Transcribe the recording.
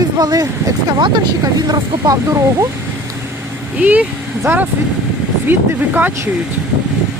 Визвали екскаваторщика, він розкопав дорогу і зараз звідти викачують.